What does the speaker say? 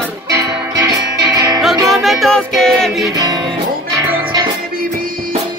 Los momentos que viví. Momentos que viví.